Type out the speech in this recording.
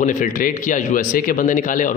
ने फिल्ट्रेट किया, यूएसए के बंदे निकाले और।